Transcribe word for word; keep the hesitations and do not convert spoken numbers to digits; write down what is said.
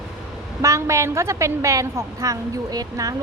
บางแบรนด์ก็จะเป็นแบรนด์ของทาง US นะ.